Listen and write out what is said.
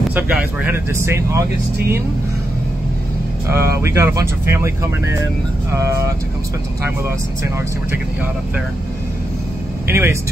What's up, guys? We're headed to St. Augustine. We got a bunch of family coming in to come spend some time with us in St. Augustine. We're taking the yacht up there. Anyways,